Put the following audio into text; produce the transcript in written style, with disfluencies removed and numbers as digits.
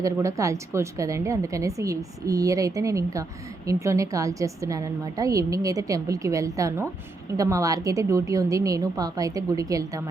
దగ్గర కూడా కాల్చుకోవచ్చు కదండి. అందుకనేసి ఈ ఇయర్ అయితే నేను ఇంకా ఇంట్లోనే కాల్చేస్తున్నాను అనమాట. ఈవినింగ్ అయితే టెంపుల్కి వెళ్తాను. ఇంకా మా వారికి అయితే డ్యూటీ ఉంది, నేను పాప అయితే గుడికి వెళ్తాం.